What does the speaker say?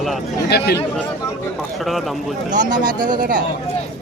এটা 500 টাকা দাম বলছে।